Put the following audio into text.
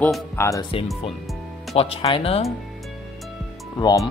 Both are the same phone. For China ROM,